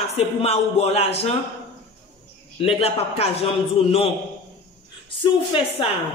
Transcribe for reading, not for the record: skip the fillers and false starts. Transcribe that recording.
Se pou mari w ba w lajan, nèg la pap ka janm di w non. Si w fè sa.